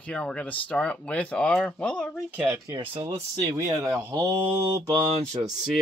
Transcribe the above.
Here, and we're going to start with our recap here. So let's see. We had a whole bunch of